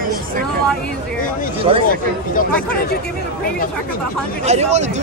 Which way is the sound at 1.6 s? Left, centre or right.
Centre.